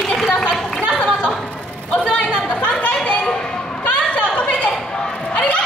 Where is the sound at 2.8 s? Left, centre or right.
Left.